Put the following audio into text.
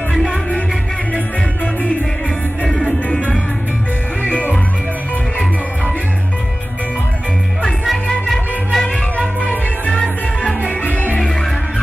Anda, mírate al espejo y verás que no te mal. Más allá de mi cariño puedes hacer lo que quieras.